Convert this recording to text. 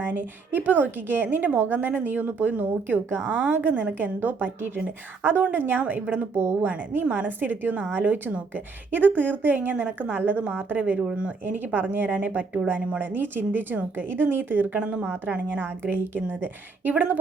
ഇപ്പോൾ നോക്കിക്കേ, നിന്റെ മുഖം തന്നെ നീ ഒന്ന് പോയി നോക്കി നോക്കുക. ആകെ നിനക്ക് എന്തോ പറ്റിയിട്ടുണ്ട്. അതുകൊണ്ട് ഞാൻ ഇവിടെ നിന്ന് പോവുകയാണ്. നീ മനസ്സിരുത്തി ഒന്ന് ആലോചിച്ച് നോക്ക്. ഇത് തീർത്ത് കഴിഞ്ഞാൽ നിനക്ക് നല്ലത് മാത്രമേ വരുള്ളൂ. എനിക്ക് പറഞ്ഞു തരാനേ പറ്റുള്ളൂ അനുമോളെ. നീ ചിന്തിച്ച് നോക്ക്. ഇത് നീ തീർക്കണമെന്ന് മാത്രമാണ് ഞാൻ ആഗ്രഹിക്കുന്നത്. ഇവിടെ നിന്ന്.